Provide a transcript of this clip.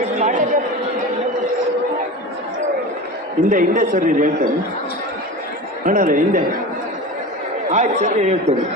ಹಿಂದೆ ಹಿಂದೆ ಸರಿ ಹೇಳ್ತೇನೆ ಅಣ್ಣರೇ, ಹಿಂದೆ. ಆಯ್ತು ಸರಿ ಹೇಳ್ತೇನೆ.